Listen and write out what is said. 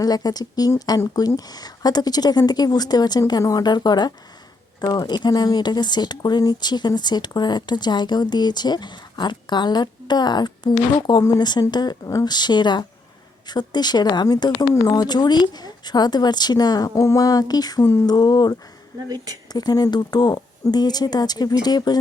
লেখা আছে king and queen. হয়তো কিছুটা এখান থেকেই বুঝতে পারছেন কেন অর্ডার করা। তো এখানে আমি এটাকে সেট করে নিচ্ছি। এখানে সেট করার একটা জায়গাও দিয়েছে। আর কালারটা আর পুরো কম্বিনেশনটা সেরা, সত্যি সেরা। আমি তো একদম নজরই সরাতে পারছি না। ওমা কি সুন্দর! তো এখানে দুটো দিয়েছে। তো আজকে ভিডিও।